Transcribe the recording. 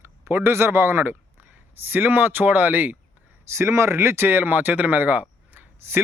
Producer బాగున్నాడు. Cinema చూడాలి, cinema release చేయాలి మా చేతుల మీదుగా.